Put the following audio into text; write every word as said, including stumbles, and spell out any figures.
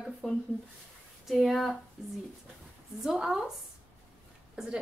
Gefunden. Der sieht so aus. Also der